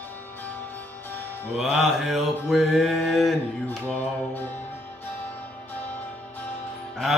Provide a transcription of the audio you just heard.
Well, I'll help when you fall.